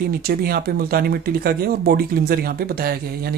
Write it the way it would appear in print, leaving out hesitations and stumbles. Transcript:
नीचे भी यहाँ पे मुल्तानी मिट्टी लिखा गया है और बॉडी क्लींजर यहाँ पे बताया गया है, यानी।